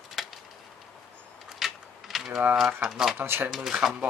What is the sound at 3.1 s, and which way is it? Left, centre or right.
Speech, right.